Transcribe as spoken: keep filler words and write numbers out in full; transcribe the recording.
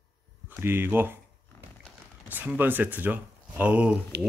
그리고 삼 번 세트죠. 어우.